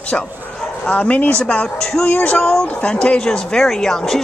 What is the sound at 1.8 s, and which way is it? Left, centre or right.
Speech, centre.